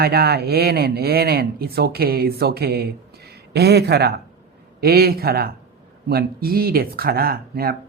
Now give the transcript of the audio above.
ได้เอเนนเอเนน it's okay, it's okay. เอคาระ เอคาระเหมือน e เดสคาระนะครับ。